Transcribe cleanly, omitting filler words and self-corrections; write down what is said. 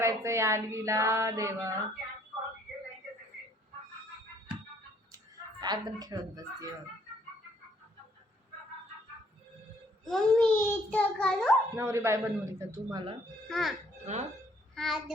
करायचं या अन्वीला देवा. काय पण खेळत बसते. मम्मी, इथं करू. नवरी बाय बनवली का तू मला? हा. हा. हा.